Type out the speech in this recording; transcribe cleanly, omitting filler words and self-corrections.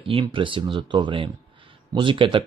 Impresivno za to vreme. Muzika je